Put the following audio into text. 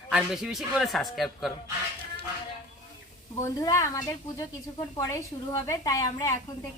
আর বেশি বেশি করে সাবস্ক্রাইব করো। বন্ধুরা, আমাদের পুজো কিছুক্ষণ পরেই শুরু হবে, তাই আমরা এখন থেকে।